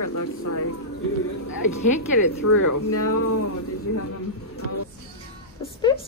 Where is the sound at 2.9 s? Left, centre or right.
Left.